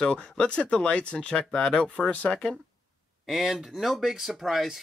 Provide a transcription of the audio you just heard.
So let's hit the lights and check that out for a second. And no big surprise.